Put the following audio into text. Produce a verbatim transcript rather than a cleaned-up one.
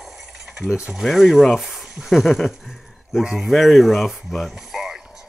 It looks very rough. Looks very rough, but.